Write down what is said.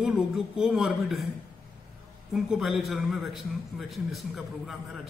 वो लोग जो कोमॉर्बिड हैं उनको पहले चरण में वैक्सीनेशन का प्रोग्राम है।